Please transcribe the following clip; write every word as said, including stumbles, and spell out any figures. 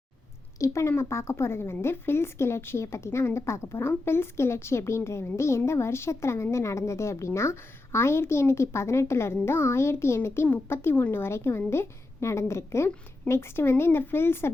இப்போ நம்ம பார்க்க போகிறது வந்து ஃபில்ஸ் கிளர்ச்சியை பற்றி தான் வந்து பார்க்க போகிறோம். ஃபில்ஸ் கிளர்ச்சி அப்படின்றது வந்து எந்த வருஷத்தில் வந்து நடந்தது அப்படின்னா ஆயிரத்தி எண்ணூற்றி பதினெட்டுலேருந்து ஆயிரத்தி எண்ணூற்றி முப்பத்தி ஒன்று வரைக்கும் வந்து நடந்திருக்கு. நெக்ஸ்ட்டு வந்து இந்த ஃபில்ஸ்.